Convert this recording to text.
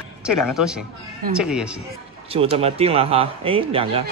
这两个都行，这个也行，就这么定了哈。哎，两个。